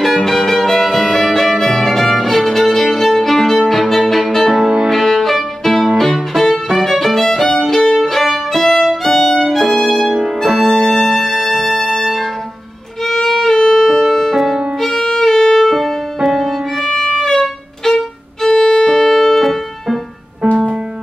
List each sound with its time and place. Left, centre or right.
0.0 s violin: centre
4.1 s music: centre
9.0 s violin: centre
11.4 s music: centre
13.0 s violin: centre
14.0 s music: centre
14.8 s violin: centre
15.0 s music: centre
16.8 s violin: centre
20.5 s music: right